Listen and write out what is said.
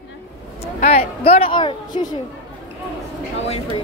All right, go to art. Shushu. I'm waiting for you.